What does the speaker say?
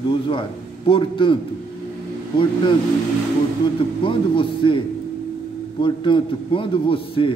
Do usuário. Portanto, quando você.